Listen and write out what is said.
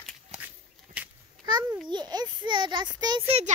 हम इस रास्ते से।